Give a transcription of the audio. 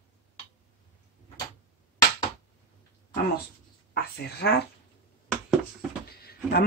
Vamos a cerrar. Vamos.